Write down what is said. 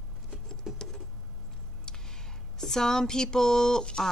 Some people